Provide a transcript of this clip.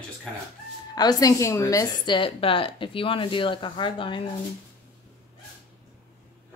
Just kind of. I was thinking mist it, but if you want to do like a hard line, then.